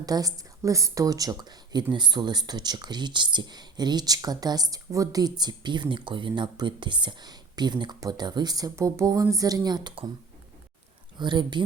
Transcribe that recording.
Дасть листочок, віднесу листочок річці, річка дасть водиці півникові напитися. Півник подавився бобовим зернятком. Гребінка.